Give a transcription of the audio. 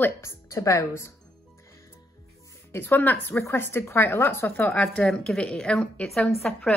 Clips to bows. It's one that's requested quite a lot, so I thought I'd give it its own separate